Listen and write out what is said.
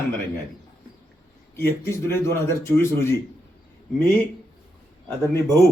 सांगणार आहे मी आधी की 31 जुलै 2024 रोजी मी आदरणीय भाऊ.